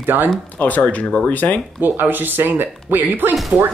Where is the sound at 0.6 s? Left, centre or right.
Left.